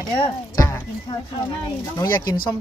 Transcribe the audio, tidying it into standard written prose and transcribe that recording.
เด้อ จ้า กินข้าวเที่ยงอะไร หนูอยากกินส้ม